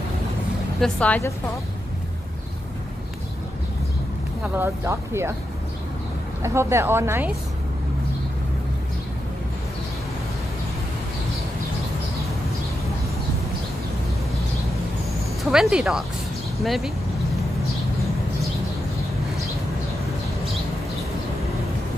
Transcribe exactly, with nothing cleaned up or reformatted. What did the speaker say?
The sign just fall. We have a lot of dogs here. I hope they're all nice. twenty dogs, maybe.